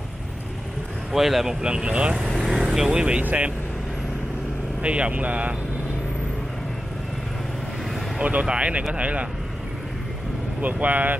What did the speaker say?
Quay lại một lần nữa cho quý vị xem. Hy vọng là ô tô tải này có thể là vượt qua.